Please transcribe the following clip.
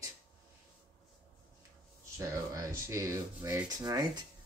So I see you later tonight.